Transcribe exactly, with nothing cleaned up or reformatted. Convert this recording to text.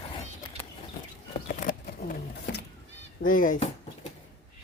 They guys.